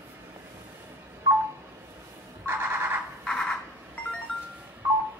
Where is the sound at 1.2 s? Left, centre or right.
Right.